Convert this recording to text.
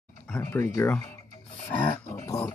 Hi, pretty girl. Fat little pumpkin.